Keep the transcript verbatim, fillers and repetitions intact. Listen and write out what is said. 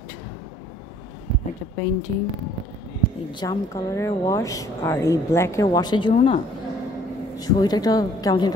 একটা পেন্টিং, এই জাম কালারের ওয়াশ আর এই ব্ল্যাকের ওয়াশের জন্য না ছবিটা একটা কেমন যেন।